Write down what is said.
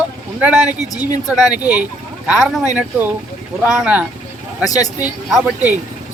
ఉండడానికి, జీవించడానికి కారణమైనట్టు పురాణ ప్రశస్తి. కాబట్టి.